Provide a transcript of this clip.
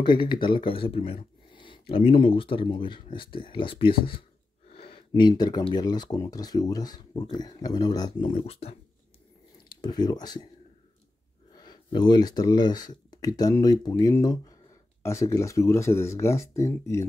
Que hay que quitar la cabeza primero. A mí no me gusta remover las piezas ni intercambiarlas con otras figuras, porque la verdad no me gusta. Prefiero así. Luego el estarlas quitando y poniendo hace que las figuras se desgasten y